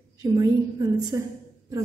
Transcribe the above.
Že mají velice.